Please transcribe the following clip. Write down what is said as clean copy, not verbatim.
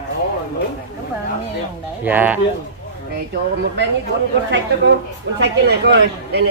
Cảm ơn nha. Dạ. Để cho một bên như con sạch đó cô, con sạch cái này cô này. Đây này.